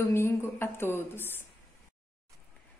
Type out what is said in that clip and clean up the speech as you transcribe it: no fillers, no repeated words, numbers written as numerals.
Domingo a todos.